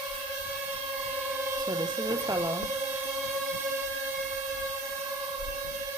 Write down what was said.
So this is Ritello.